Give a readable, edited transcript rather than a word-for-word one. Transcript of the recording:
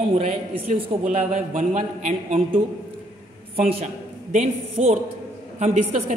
हो रहा है, इसलिए उसको बोला हुआ है 1 1 and onto function. Then fourth हम डिस्कस करें।